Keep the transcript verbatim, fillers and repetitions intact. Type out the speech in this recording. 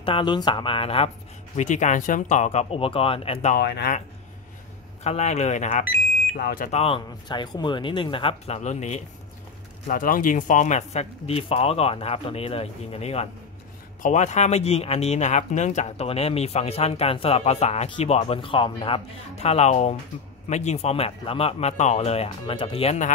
ต้ารุ่น สามอาร์ นะครับ วิธีการเชื่อมต่อกับอุปกรณ์ Android นะฮะ ขั้นแรกเลยนะครับ เราจะต้องใช้คู่มือนิดนึงนะครับสำหรับรุ่นนี้ เราจะต้องยิง format default ก่อนนะครับ ตัวนี้เลยยิงอันนี้ก่อน เพราะว่าถ้าไม่ยิงอันนี้นะครับ เนื่องจากตัวนี้มีฟังก์ชันการสลับภาษาคีย์บอร์ดบนคอมนะครับ ถ้าเราไม่ยิง format แล้วมามาต่อเลยอ่ะ มันจะเพี้ยนนะครับ